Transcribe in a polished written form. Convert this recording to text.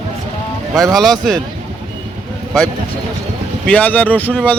ভাই ভালো আছেন? ভাই, পেঁয়াজ আর রসুনের বাজার।